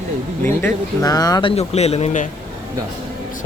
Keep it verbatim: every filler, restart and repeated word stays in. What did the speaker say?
നിന്റെ നാടൻ ചൊക്ലിയല്ലേ നിന്റെ? ഇതാ.